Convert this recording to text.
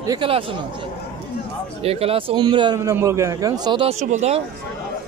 Ikkalasimi? Ikkalasi 11,5 million bo'lgan ekan. Savdosi shu bo'ldi.